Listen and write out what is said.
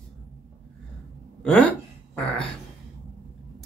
Hã? Ah.